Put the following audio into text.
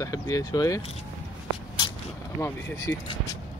سحب بيها شوية، ما بيها شيء.